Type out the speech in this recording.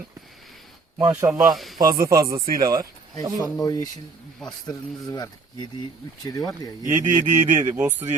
Maşallah fazla fazlasıyla var. En sonunda o yeşil bastırınızı verdik. 7 3 7 vardı ya. 7 7 7 7. Booster.